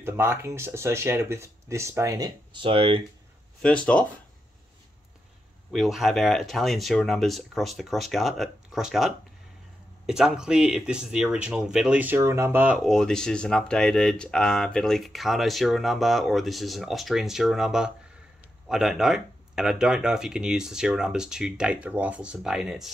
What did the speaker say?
The markings associated with this bayonet. So first off, we will have our Italian serial numbers across the crossguard. It's unclear if this is the original Vetterli serial number, or this is an updated Vetterli Carcano serial number, or this is an Austrian serial number. I don't know. And I don't know if you can use the serial numbers to date the rifles and bayonets.